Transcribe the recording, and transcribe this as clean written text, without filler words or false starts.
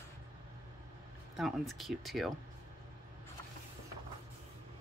That one's cute too.